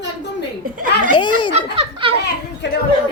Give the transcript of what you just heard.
একদম নেই। এই।